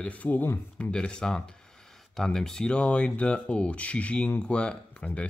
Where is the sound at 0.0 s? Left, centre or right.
Left.